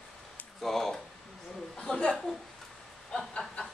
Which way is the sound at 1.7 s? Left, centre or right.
Centre.